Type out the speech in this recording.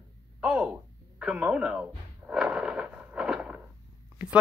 O. Kimono. It's